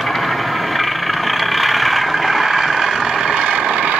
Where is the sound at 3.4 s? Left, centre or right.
Right.